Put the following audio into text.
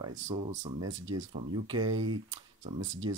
I saw some messages from UK, some messages.